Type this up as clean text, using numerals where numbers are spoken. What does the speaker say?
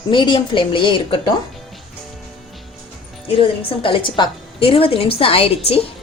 Medium ஃப்ளேம்லேயே இருக்கட்டும். 20 நிமிஷம் கழித்து 20 நிமிஷம் ஆயிடுச்சு.